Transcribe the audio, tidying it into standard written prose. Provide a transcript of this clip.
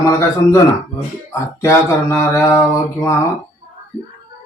आम्हाला काय समजेना. हत्या करणाऱ्यावर किंवा.